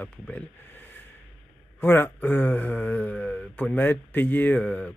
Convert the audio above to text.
La poubelle. Voilà, pour une manette payée.